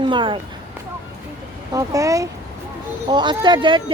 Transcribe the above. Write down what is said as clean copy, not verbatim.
Mark. Okay? Oh, after that,